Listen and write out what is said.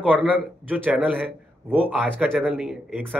Corner जो channel है वो आज का चैनल नहीं है, एक साल।